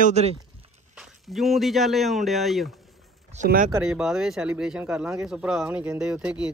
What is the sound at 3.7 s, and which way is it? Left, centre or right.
Speech, centre.